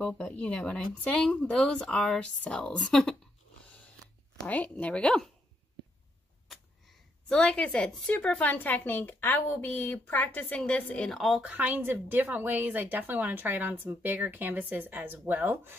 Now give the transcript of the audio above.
But you know what I'm saying. Those are cells. All right, there we go. So like I said, super fun technique. I will be practicing this in all kinds of different ways. I definitely want to try it on some bigger canvases as well.